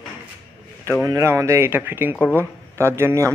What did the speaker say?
তো বন্ধুরা, আমাদের এটা ফিটিং করব, তার জন্য।